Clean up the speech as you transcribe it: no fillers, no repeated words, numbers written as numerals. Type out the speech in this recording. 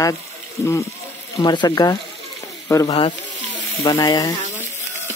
मरसग्गा और भात बनाया है।